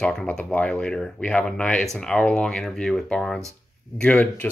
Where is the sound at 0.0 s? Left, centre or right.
Centre.